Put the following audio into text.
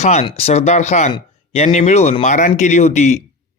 खान, सरदार खान यांनी मिळून मारहाण केली होती.